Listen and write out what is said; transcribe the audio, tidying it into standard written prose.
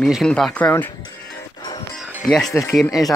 Music in the background. Yes, this game is